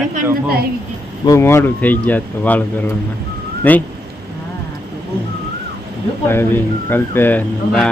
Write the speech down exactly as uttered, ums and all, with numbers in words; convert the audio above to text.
તો બહુ બહુ મોડું થઈ ગયા તો વાળ કરવામાં નહીં. પ્રવીણ, કલ્પેશ ને બા.